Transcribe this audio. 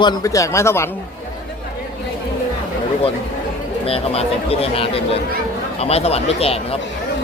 คนไปแจกไม้สวรรค์ เดี๋ยวทุกคน แม่เข้ามาเต็มที่เฮฮาเต็มเลย เอาไม้สวรรค์ไปแจกนะครับ